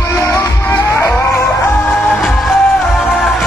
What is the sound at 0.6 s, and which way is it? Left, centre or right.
Music, left.